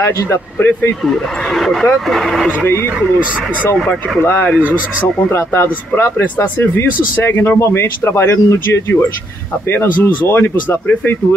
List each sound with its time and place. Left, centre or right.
0.0 s speech: left
1.0 s speech: centre
2.6 s speech: left
3.7 s speech: centre
4.2 s speech: left
4.6 s speech: right
5.3 s speech: left
6.1 s speech: left
9.7 s speech: left